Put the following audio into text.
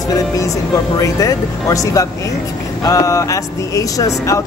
Philippines Incorporated, or CVAP Inc., as the Asia's